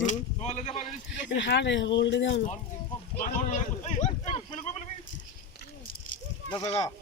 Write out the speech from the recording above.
হাড়ে হোল্ডে দাও না।